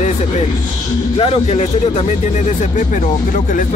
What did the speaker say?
DSP. Claro que el estéreo también tiene DSP, pero creo que le es